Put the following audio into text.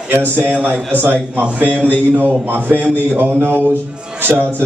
You know what I'm saying? Like, that's like my family, you know, my family, oh no. Shout out to